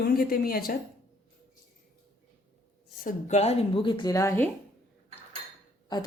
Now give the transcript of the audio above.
घेते मी याच्यात. सगळा लिंबू घेतलेला आहे. आता.